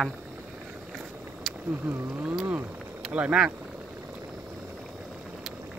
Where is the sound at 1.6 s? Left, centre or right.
Right.